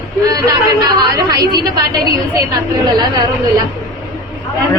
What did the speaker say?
ഇതാക്കണ്ട, ആ ഒരു ഹൈജീന്റെ പാർട്ടായിട്ട് യൂസ് ചെയ്യുന്ന അത്രേ ഉള്ളൂ, അല്ലാതെ വേറെ ഒന്നുമില്ല.